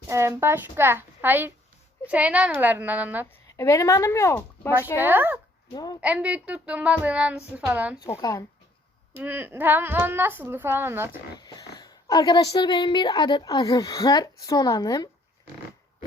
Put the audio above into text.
Başka. Hayır. Senin anılarından anlat. Benim anım yok. Başka yok. Yok. En büyük tuttuğun balığın anısı falan. Sokan. Tam o nasıldı falan anlat. Arkadaşlar, benim bir adet anım var. Son anım.